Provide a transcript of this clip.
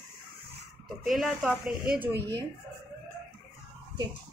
તો પહેલાં તો આપણે એ જોઈએ કે